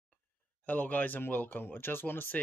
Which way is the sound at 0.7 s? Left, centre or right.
Left.